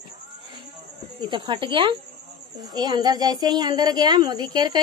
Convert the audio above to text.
ये तो फट गया। ये अंदर जैसे ही अंदर गया मोदी केयर का।